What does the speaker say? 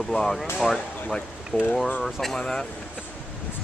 Blog part like 4 or something like that.